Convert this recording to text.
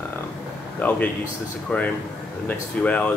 They'll get used to this aquarium the next few hours.